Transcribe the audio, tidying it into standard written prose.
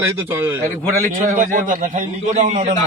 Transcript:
এই তো 6 হয়ে যাবে। ঘোরালি 6 হয়ে যাবে। খালি লিখে দাও না ওটা।